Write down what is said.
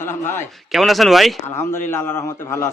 সালাম ভাই। কেমন আছেন ভাই? আলহামদুলিল্লাহ, আল্লাহর রহমতে ভালো।